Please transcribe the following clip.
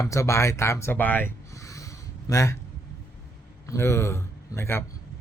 มสบายตามสบาย นะ เออนะครับ